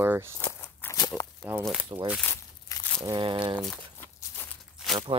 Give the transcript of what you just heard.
Worst. That one looks the worst. And airplane.